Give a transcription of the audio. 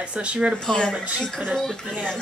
So she wrote a poem, but she put it with videos.